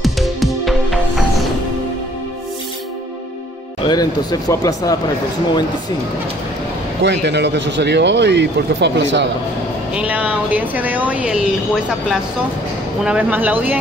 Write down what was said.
A ver, entonces fue aplazada para el próximo 25. Cuéntenos lo que sucedió hoy y por qué fue aplazada. En la audiencia de hoy el juez aplazó una vez más la audiencia.